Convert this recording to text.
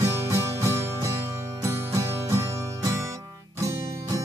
(no speech)